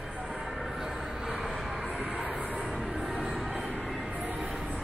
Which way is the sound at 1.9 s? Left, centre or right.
Right.